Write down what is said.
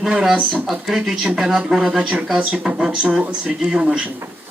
Раз открытый чемпионат города Черкассы по боксу среди юношей.